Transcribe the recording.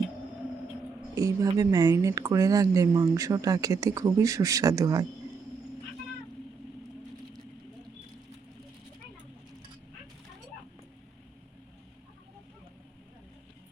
এইভাবে ম্যারিনেট করে রাখলে মাংসটা খেতে খুবই সুস্বাদু হয়।